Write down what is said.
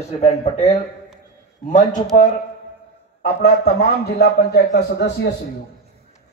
શ્રીબેન પટેલ, મંચ ઉપર આપણા તમામ જિલ્લા પંચાયતના સદસ્યશ્રીઓ.